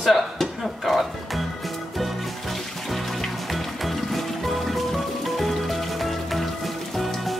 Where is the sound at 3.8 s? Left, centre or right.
Centre.